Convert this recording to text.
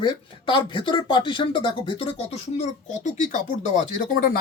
তার ভেতরের পার্টিশনটা দেখো, ভেতরে কত সুন্দর কত কি কাপড় দেওয়া আছে। এরকম একটা।